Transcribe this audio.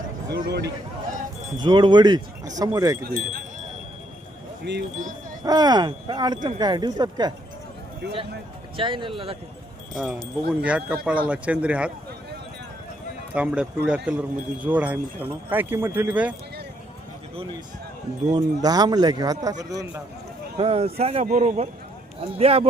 जोडवडी. जोडवडी. समोर आहे किती? मी. हा, काय अडचण काय? दिवसात काय? चॅनलला जाते. हा, बघून घ्या, कपाळाला चंद्रे हात, तांबड्या पिवळ्या कलरमध्ये जोड आहे मित्रांनो. काय किंमत ठेवली भाई? 2.20. 2.10 म्हणल्या की आता. 2.10. हा, सांगा बरोबर आणि द्या.